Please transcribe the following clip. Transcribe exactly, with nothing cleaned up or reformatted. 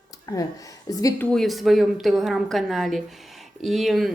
Звітує в своєму телеграм-каналі. І